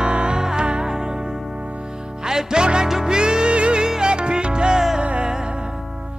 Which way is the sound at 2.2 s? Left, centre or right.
Centre.